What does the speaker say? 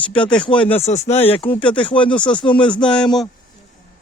П'ятихвойна сосна. Яку п'ятихвойну сосну ми знаємо?